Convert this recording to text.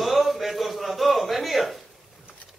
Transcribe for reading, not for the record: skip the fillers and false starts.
Με το στρατό, με μία.